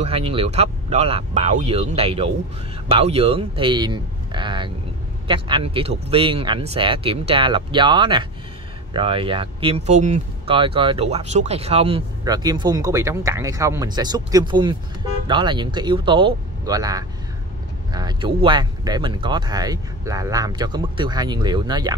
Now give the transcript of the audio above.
Hao nhiên liệu thấp đó là bảo dưỡng đầy đủ. Bảo dưỡng thì các anh kỹ thuật viên ảnh sẽ kiểm tra lọc gió nè, rồi kim phun coi coi đủ áp suất hay không, rồi kim phun có bị đóng cặn hay không, mình sẽ xúc kim phun. Đó là những cái yếu tố gọi là chủ quan để mình có thể là làm cho cái mức tiêu hao nhiên liệu nó giảm.